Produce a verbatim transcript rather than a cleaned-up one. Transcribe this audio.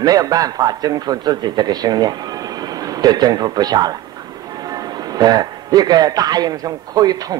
没有办法征服自己这个信念，就征服不下来。嗯，一个大英雄可以统。